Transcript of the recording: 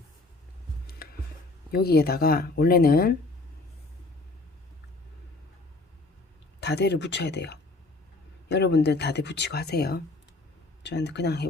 여기에다가 원래는 다대를 붙여야 돼요. 여러분들 다대 붙이고 하세요. 저는 그냥.